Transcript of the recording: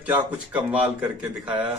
क्या कुछ कमाल करके दिखाया।